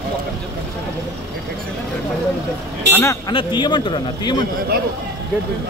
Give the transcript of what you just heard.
అన్న అన్న తీయమంటారు, అన్న తీయమంటారు.